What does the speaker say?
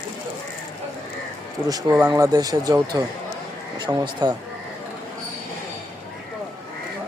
তুরস্ক ও বাংলাদেশের যৌথ সংস্থা।